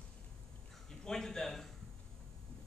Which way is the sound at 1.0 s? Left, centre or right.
Centre.